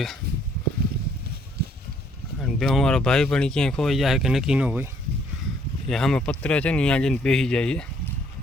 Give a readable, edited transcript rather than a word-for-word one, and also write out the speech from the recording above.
અને બે મારા ભાઈ પણ ક્યાંય ખોવાઈ જાય કે નક્કી ન હોય. એ સામે પત્ર છે ને, ત્યાં જઈને બેસી જાય છે.